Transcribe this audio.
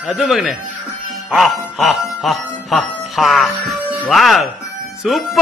ಅದು ಮಗನೇ. ಹಾ ಹಾ ಹಾ ಹಾ ಹಾ, ವಾವ್, ಸೂಪರ್.